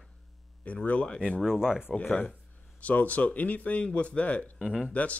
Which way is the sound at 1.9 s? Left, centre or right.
Centre.